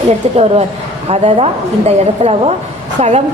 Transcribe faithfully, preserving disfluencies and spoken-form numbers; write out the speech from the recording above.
எடுத்துகிட்டு வருவார். அதை தான் இந்த இடத்துல சலம்.